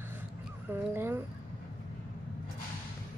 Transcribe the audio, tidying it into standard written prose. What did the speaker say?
And then.